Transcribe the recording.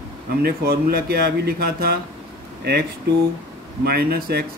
हमने फॉर्मूला क्या अभी लिखा था, x2 minus x।